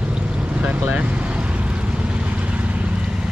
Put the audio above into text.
Sát lát.